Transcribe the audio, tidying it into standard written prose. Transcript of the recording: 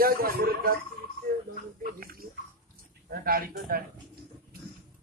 দাড়ি।